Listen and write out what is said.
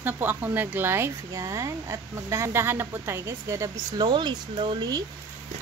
Na po ako nag-live. Yan. At magdahan-dahan na po tayo, guys. Gotta be slowly, slowly.